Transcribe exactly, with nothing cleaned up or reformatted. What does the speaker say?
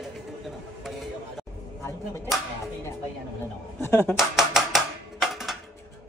ហើយខ្ញុំធ្វើមិនទេពីរនាក់បីនាក់នៅនោះ។